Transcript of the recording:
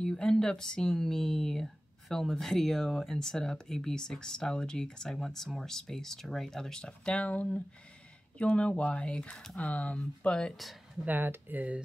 You end up seeing me film a video and set up a B6 Stalogy because I want some more space to write other stuff down. You'll know why, but that is